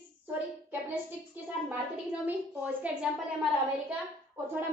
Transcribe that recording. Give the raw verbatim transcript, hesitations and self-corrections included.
Sorry capitalistic के साथ market economy, और इसका एग्जांपल है हमारा अमेरिका। और थोड़ा।